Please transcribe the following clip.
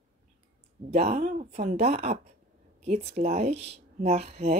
Von da ab geht's gleich nach rechts.